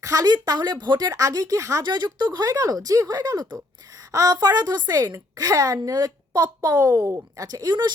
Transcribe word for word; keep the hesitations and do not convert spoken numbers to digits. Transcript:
খালিদ, তাহলে ভোটের আগেই কি হা জয়যুক্ত হয়ে গেল? জি, হয়ে গেল তো। ফরহাদ হোসেন পপ্পো, আচ্ছা, ইউনুস।